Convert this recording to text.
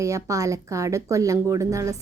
പാലക്കാട് കൊല്ലങ്കോട് എന്നുള്ള.